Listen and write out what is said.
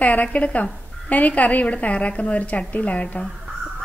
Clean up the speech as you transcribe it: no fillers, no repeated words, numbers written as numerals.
തയ്യാറാക്കിയെടുക്കാം. ഞാൻ ഈ കറി ഇവിടെ തയ്യാറാക്കുന്നത് ഒരു ചട്ടിയിലാണ് കേട്ടോ.